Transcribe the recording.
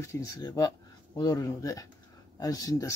にすれば戻るので安心です。